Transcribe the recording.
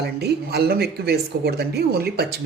అల్లం ఎక్కువ వేసుకోకూడదండి, ఓన్లీ పచ్చిమిర్చి.